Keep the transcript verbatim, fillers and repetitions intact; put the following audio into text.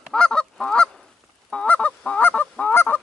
(no speech)